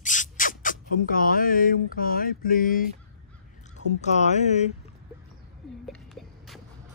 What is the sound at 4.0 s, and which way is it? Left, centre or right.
Speech, centre.